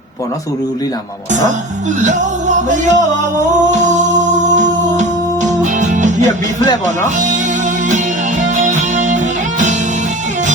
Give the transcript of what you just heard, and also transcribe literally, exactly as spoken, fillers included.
ပေါ့နော်ဆိုလိုလေ့လာမှာပေါ့နော်မရောပါဘူးဒီက B flat ပေါ့နော်။